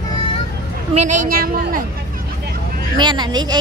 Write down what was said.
មានអីញ៉ាំមកហ្នឹងមានអានេះ។